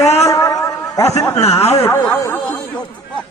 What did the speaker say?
বল অসিত না, আউট।